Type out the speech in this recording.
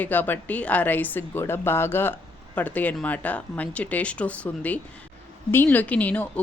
కాబట్టి ఆ రైస్కి కూడా బాగా పడతాయి అన్నమాట, మంచి టేస్ట్ వస్తుంది. దీనిలోకి నేను